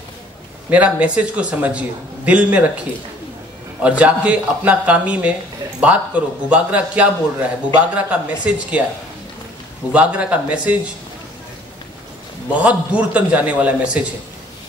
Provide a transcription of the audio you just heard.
मेरा मैसेज को समझिए, दिल में रखिए और जाके अपना कामी में बात करो। बुबागरा क्या बोल रहा है, बुबागरा का मैसेज क्या है। बुबागरा का मैसेज बहुत दूर तक जाने वाला मैसेज है।